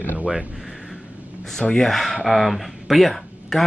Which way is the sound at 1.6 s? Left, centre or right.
Centre.